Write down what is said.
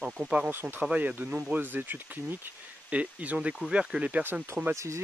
En comparant son travail à de nombreuses études cliniques, et ils ont découvert que les personnes traumatisées